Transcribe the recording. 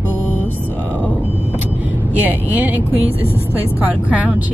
So yeah, and in Queens is this place called Crown.